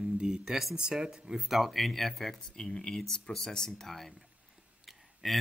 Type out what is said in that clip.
The testing set without any effect in its processing time.